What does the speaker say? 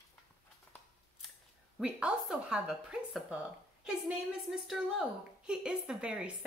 We also have a principal. His name is Mr. Lowe. He is the very